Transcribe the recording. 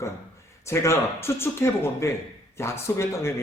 제가 추측해 보건대 약속의 땅을.